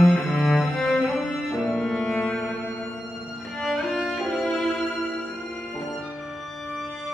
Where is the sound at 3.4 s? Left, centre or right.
Centre.